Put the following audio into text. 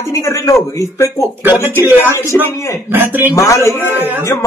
ही नहीं कर रहे लोग इस पे। करनी चाहिए यार, कितना नहीं है, बेहतरीन माल है ये।